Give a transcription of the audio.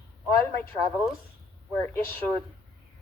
All my travels were issued.